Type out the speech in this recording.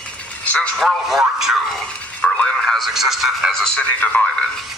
Since World War II, Berlin has existed as a city divided.